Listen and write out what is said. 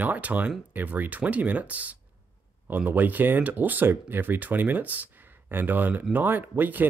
Nighttime every 20 minutes, on the weekend also every 20 minutes, and on night, weekend